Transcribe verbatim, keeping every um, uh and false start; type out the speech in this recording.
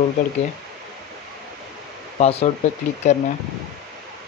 करके पासवर्ड पे क्लिक करना है।